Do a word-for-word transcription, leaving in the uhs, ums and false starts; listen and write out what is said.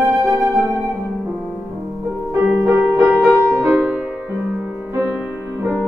(no speech)